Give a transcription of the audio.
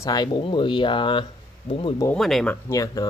Size 40 44 anh em ạ nha.